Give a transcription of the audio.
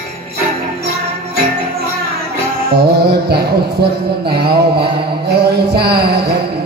Ở chào xuân nào bạn ơi xa gần.